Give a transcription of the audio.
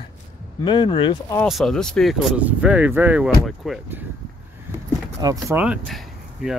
Moonroof also. This vehicle is very, very well equipped. Up front, you